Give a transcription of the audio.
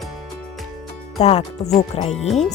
Так, в українській.